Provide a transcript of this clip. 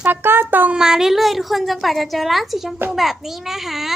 แล้วก็ตรงมาเรื่อยๆทุกคนจนกว่าจะเจอร้านสีชมพูแบบนี้นะคะ